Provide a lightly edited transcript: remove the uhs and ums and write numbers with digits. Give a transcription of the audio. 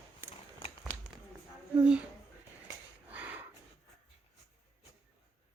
여기.